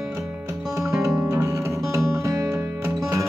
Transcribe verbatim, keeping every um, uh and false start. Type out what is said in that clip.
(no speech)